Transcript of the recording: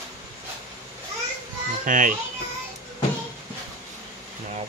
2 1.